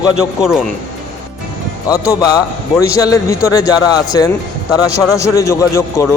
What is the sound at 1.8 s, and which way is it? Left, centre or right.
Speech, centre.